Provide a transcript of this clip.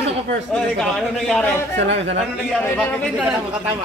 Ako first. Oh, ikaw, ano nangyari? Isa lang, isa lang. Ano nangyari? Bakit hindi ka na makatama?